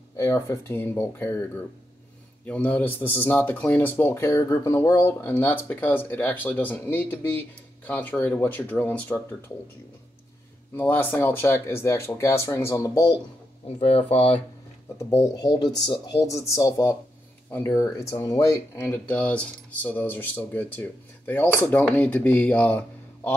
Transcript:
AR-15 bolt carrier group. You'll notice this is not the cleanest bolt carrier group in the world, and that's because it actually doesn't need to be, contrary to what your drill instructor told you. And the last thing I'll check is the actual gas rings on the bolt and verify that the bolt holds itself up under its own weight, and it does, so those are still good too. They also don't need to be